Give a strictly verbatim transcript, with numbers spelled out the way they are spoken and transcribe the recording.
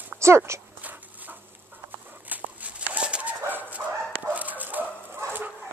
Search.